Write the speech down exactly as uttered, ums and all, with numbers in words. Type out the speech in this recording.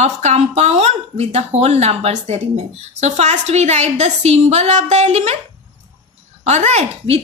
Of compound with the whole numbers they remain. So first we write the symbol of the element. Alright, we